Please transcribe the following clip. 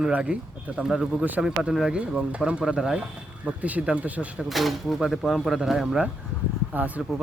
অনুরাগী, অর্থাৎ আমরা রূপ গোস্বামী পাদ অনুরাগী এবং পরম্পরা ধারায় ভক্তি সিদ্ধান্ত সরস্বতী ঠাকুর প্রভুপাদের পরম্পরা ধারায় আমরা শ্রী।